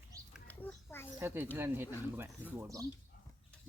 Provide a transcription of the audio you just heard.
ถ้าติดเงินเฮ็ดนั่นบ่แม่นเฮ็ดโบดบ่